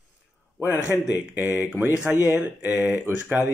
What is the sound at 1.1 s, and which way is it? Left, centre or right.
Mantra, right.